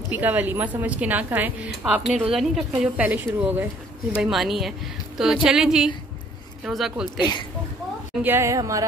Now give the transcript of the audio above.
का वलीमा समझ के ना खाएं। आपने रोज़ा नहीं रखा जो पहले शुरू हो गए, ये बेईमानी है। तो चलें जी रोज़ा खोलते हैं। गया है हमारा।